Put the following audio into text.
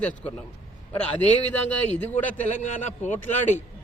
తెచ్చుకున్నాం. మరి అదేవిధంగా ఇది కూడా తెలంగాణ పోట్లాడి.